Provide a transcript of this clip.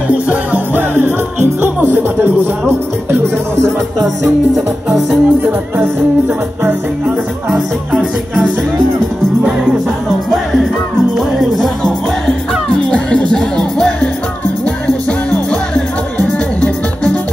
Gusano muere. ¿Y cómo se mata el gusano? El gusano se mata así, se mata así, se mata así, se mata así, así, así, así, así. Muere gusano, muere, muere gusano, muere, muere gusano, muere, muere gusano, muere.